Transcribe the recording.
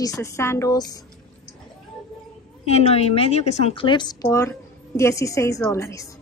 Jesus Sandals en 9.5, que son clips por $16.